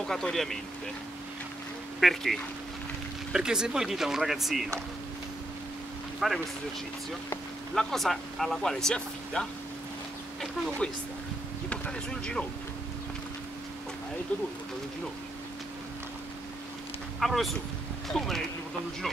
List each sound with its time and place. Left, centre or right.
0.0 s speech: centre
2.0 s speech: centre
3.3 s speech: centre
6.2 s speech: centre
7.7 s speech: centre
11.7 s speech: centre
17.2 s speech: centre